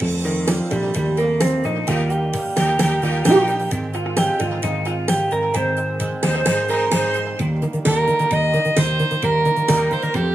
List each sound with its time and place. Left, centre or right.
2.6 s music: left
6.2 s music: left
8.0 s music: centre
8.3 s music: right